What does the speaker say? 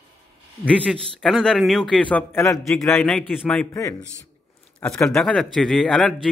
This is another new case of allergic rhinitis, my friends. আজকাল দেখা যাচ্ছে যে অ্যালার্জিক